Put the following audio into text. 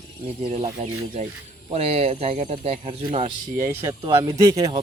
নিজের এলাকায় নিজে যাই। পরে জায়গাটা দেখার জন্য আসছি, এসে তো আমি দেখে।